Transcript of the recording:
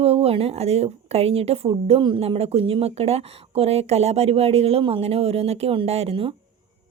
പോവുകയാണ്. അത് കഴിഞ്ഞിട്ട് ഫുഡും നമ്മുടെ കുഞ്ഞുമക്കളുടെ കുറേ കലാപരിപാടികളും അങ്ങനെ ഓരോന്നൊക്കെ ഉണ്ടായിരുന്നു.